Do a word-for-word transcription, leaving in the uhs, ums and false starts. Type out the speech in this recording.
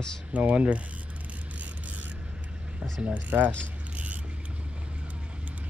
No wonder. That's a nice bass.